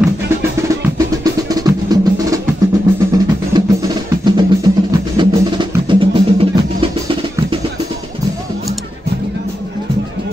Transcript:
(no speech)